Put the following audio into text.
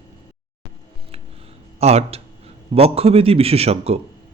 8. বক্ষব্যাধি বিশেষজ্ঞ।